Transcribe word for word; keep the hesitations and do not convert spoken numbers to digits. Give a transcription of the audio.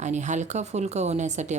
आणि हलकं फुलकं होण्यासाठी.